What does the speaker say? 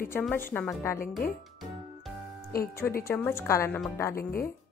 चम्मच नमक डालेंगे, 1 छोटी चम्मच काला नमक डालेंगे।